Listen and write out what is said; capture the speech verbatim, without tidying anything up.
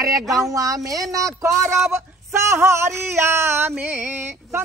अरे गौवा में ना करब सहरिया में।